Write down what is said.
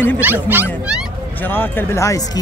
ب 300 جراكل بالهايسكي.